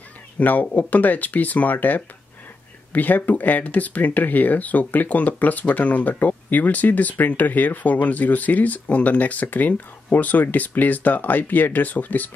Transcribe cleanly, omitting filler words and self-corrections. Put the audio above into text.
Now open the HP Smart app. We have to add this printer here, so click on the plus button on the top. You will see this printer here, 410 series, on the next screen. Also it displays the IP address of this.